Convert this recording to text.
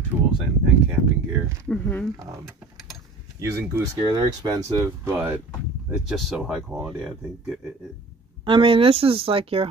Tools and camping gear. Using Goosgear, they're expensive, but it's just so high quality. I think I mean, this is like your